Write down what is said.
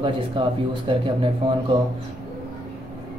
जिसका आप यूज़ करके अपने फ़ोन को।